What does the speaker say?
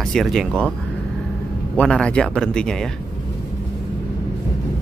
Pasir Jengkol, Wanaraja berhentinya ya.